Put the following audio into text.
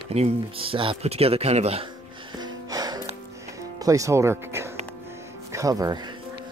And he put together kind of a placeholder cover.